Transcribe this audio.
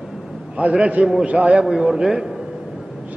Hazreti Musa'ya buyurdu.